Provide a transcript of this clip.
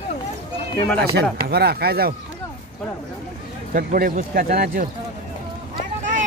আসেন আপনারা খাই যাও। চটপটি, ফুচকা, চানাচুর।